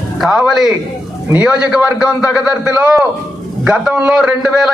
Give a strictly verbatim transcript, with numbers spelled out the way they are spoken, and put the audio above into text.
కావలి నియోజకవర్గం దగదర్తిలో గతంలో రెండు వేల